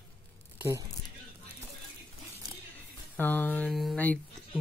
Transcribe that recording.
Okay,